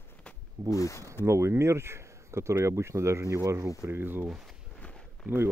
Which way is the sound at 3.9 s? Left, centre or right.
Right.